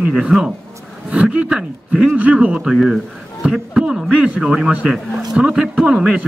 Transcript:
にですの杉谷善住坊という鉄砲の名手がおりまして、その鉄砲の名手。